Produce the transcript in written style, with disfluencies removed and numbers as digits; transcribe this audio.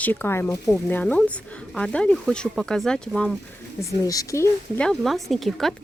Чекаємо повний анонс, а далі хочу показати вам знижки для власників.